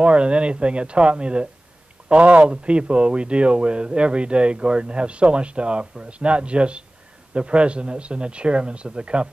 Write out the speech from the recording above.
More than anything, it taught me that all the people we deal with every day, Gordon, have so much to offer us, not just the presidents and the chairmen of the company.